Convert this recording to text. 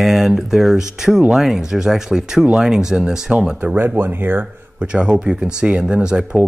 And there's two linings. There's actually two linings in this helmet. The red one here, which I hope you can see, and then as I pull